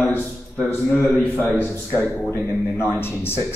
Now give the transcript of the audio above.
There was an early phase of skateboarding in the 1960s.